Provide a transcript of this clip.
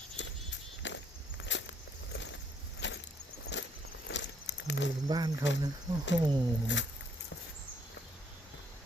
ดูบ้านเขานะ โอ้โห